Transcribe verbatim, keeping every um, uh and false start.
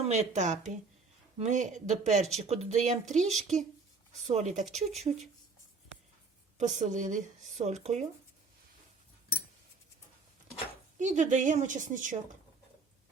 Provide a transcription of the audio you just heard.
Етапі ми до перчику додаємо трішки солі, так чуть-чуть посолили солькою. І додаємо чесничок.